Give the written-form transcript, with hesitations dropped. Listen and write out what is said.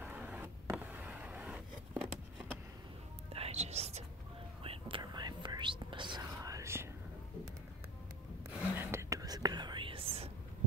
I just went for my first massage, and it was glorious.